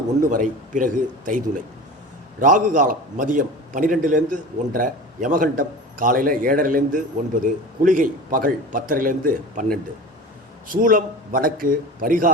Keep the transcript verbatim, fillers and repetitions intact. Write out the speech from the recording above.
ஒன்று வரை, பிறகு தைதுளை. ராகு காலம் மதியம் பன்னிரெண்டுலேருந்து ஒன்றரை, யமகண்டம் காலையில் ஏழரைலேருந்து ஒன்பது, குளிகை பகல் பத்தரைலேருந்து பன்னெண்டு. சூலம் வடக்கு, பரிகாரம்.